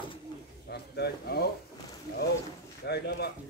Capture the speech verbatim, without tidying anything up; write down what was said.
Faafetai. Ao. Ao. Faafetai lava.